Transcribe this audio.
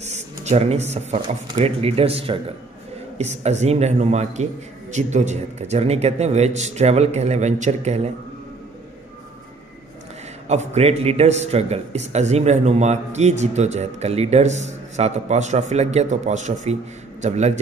Journey, suffer, of great leader struggle, इस अजीम रहनुमा की जिद्दोजहद का। जर्नी कहते हैं वेज ट्रैवल कह लें, वेंचर कह लें। Of great leader struggle, इस अजीम रहनुमा की जिद्दोजहद का। लीडर्स साथ अपोस्ट्रॉफी लग गया तो अपोस्ट्रॉफी जब लग।